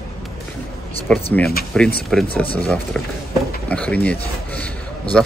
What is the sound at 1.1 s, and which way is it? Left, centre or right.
Speech, centre.